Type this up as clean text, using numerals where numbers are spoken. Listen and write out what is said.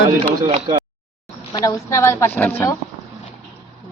మన హుస్నాబాద్ పట్టణంలో.